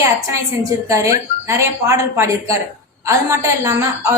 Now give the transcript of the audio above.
அர்ச்சனை செஞ்சிருக்காரு, நிறைய பாடல் பாடியிருக்காரு. அது மட்டும் இல்லாமல்.